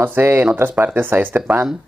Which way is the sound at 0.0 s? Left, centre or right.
Right.